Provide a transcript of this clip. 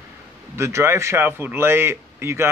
The drive shaft would lay, you